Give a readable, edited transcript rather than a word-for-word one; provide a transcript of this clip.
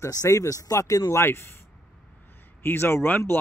To save his fucking life. He's a run blocker.